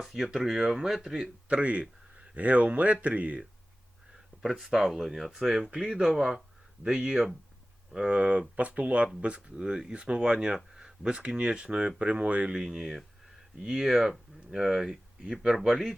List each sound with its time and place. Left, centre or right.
0.0 s speech: centre
1.5 s speech: right
4.4 s speech: centre; by 6.1 s right
6.1 s speech: centre
8.1 s speech: right
9.6 s speech: right
12.5 s speech: centre